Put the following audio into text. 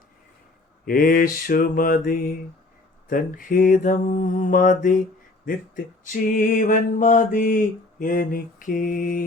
യേശു മതി, തൻ ഹിതം മതി, നിത്യജീവൻ മതി എനിക്ക്.